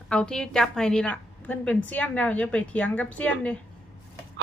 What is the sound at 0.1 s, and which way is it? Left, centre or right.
A woman's voice, centre.